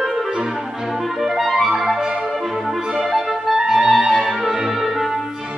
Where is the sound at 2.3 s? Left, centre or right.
Centre.